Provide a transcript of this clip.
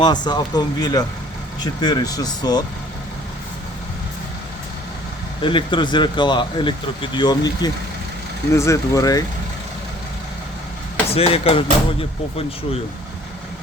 Маса автомобіля 4600. Електрозеркала, електропідйомники, низи дверей. Все, як кажуть в народі, по феншую.